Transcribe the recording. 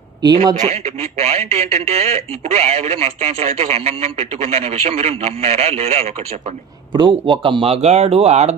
ఈ మధ్య మీ పాయింట్ ఏంటంటే ఇప్పుడు ఆవిడ మస్తాన్ సాయితో సంబంధం పెట్టుకుందనే విషయం మీరు నమ్మారా లేదా అదొకటి చెప్పండి. ఇప్పుడు ఒక మగాడు.